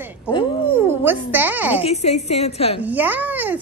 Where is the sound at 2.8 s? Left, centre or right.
Centre.